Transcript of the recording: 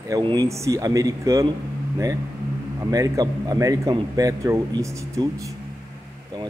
É um índice americano, né? American Petrol Institute. Então